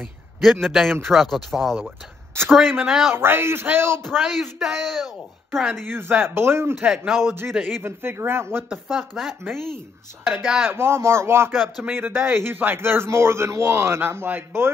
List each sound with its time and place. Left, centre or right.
0.4 s speech: centre
3.1 s a man's voice: right
4.2 s speech: centre
5.9 s a man's voice: right
6.9 s speech: centre
7.2 s a man's voice: right
8.9 s speech: centre
10.4 s speech: centre
10.7 s a man's voice: right
11.5 s speech: centre
11.8 s a man's voice: right